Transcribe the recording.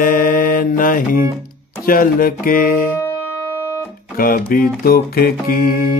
नहीं चल के, कभी दुख की।